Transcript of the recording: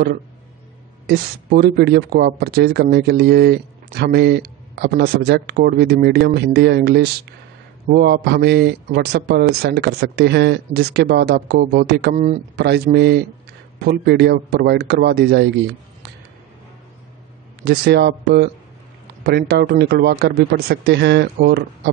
और इस पूरी पीडीएफ को आप परचेज़ करने के लिए हमें अपना subject code with medium Hindi या इंग्लिश वो आप हमें व्हाट्सएप पर सेंड कर सकते हैं, जिसके बाद आपको बहुत ही कम प्राइस में full PDF provide करवा दी जाएगी, जिससे आप प्रिंट आउट निकलवा कर भी पढ़ सकते हैं और।